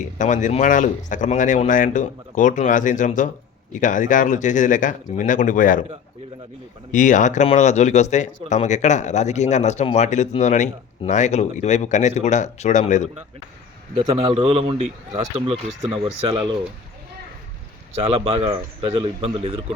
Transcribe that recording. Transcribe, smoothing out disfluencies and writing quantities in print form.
తమ నిర్మాణాలు సక్రమంగానే ఉన్నాయంటూ కోర్టును ఆశ్రయించడంతో ఇక అధికారులు చేసేది లేక మిన్నకుండిపోయారు. ఈ ఆక్రమణల జోలికొస్తే తమకెక్కడ రాజకీయంగా నష్టం వాటిల్లుతుందోనని నాయకులు ఇటువైపు కన్నెత్తి కూడా చూడడం లేదు. గత 4 రోజుల నుండి రాష్ట్రంలో కురుస్తున్న వర్షాలలో చాలా బాగా ప్రజలు ఇబ్బందులు.